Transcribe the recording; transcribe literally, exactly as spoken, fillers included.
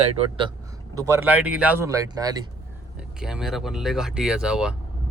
Light वाटतं. दुपारी light गेली, अजून लाईट नाही आली. कॅमेरा पण लय घाटी याचा हवा.